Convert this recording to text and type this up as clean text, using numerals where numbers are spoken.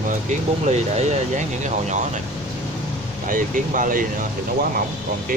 Kiếng 4 ly để dán những cái hồ nhỏ này, tại vì kiếng 3 ly thì nó quá mỏng, còn kiếng.